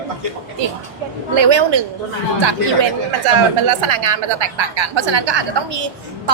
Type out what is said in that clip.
อีก เลเวลหนึ่งจากอีเวนต์มันลักษณะงานมันจะแตกต่างกัน เพราะฉะนั้นก็อาจจะต้องมี